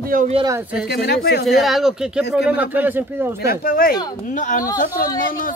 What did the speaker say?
Día hubiera, se diera algo, ¿qué problema, qué les impide a usted? Mira, pues, güey, no, a nosotros no nos...